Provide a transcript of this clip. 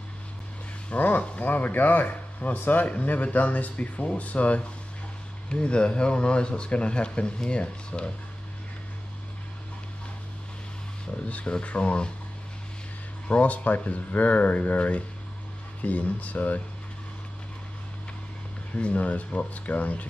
Alright, I'll have a go. Like I say, I've never done this before, so who the hell knows what's going to happen here. So I just got to try and... Rice paper is very, very thin, so who knows what's going to